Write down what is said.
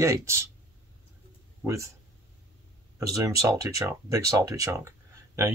Gates with a Zoom Salty Chunk, Big Salty Chunk. Now